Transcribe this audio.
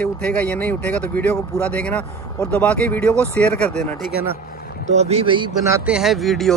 उठेगा या नहीं उठेगा। तो वीडियो को पूरा देखना और दबा के वीडियो को शेयर कर देना, ठीक है ना। तो अभी भाई बनाते हैं वीडियो।